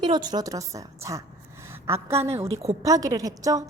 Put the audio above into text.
12로 줄어들었어요. 자, 아까는 우리 곱하기를 했죠?